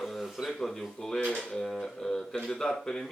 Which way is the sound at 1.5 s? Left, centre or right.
Centre.